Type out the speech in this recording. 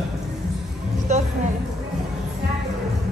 Что сняли?